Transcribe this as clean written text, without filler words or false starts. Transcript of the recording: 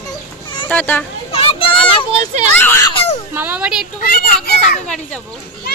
Tata. আবার বলছে মামা বাড়ি একটুখানি থাকবো, তারপর বাড়ি যাবো।